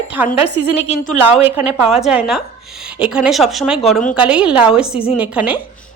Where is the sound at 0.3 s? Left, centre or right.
Centre.